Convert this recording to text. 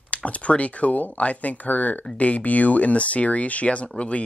It's pretty cool. I think her debut in the series, she hasn't really